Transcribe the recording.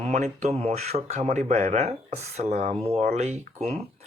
সম্মানিত মৎস্য খামারি ভাইয়েরা, আসসালামু আলাইকুম।